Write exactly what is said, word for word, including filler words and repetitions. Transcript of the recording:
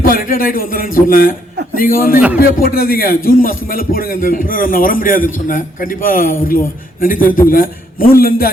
Retired ஆகிட்டு வந்துடுறேன்னு சொன்னேன். நீங்கள் வந்து இப்பயே போட்டுறாதீங்க, ஜூன் மாதத்துக்கு மேலே போடுங்க இந்த ப்ரோக்ராம், நான் வர முடியாதுன்னு சொன்னேன். கண்டிப்பாக அவர்களுக்கு நன்றி தெரிவித்துக்கிறேன். மூணுலேருந்து.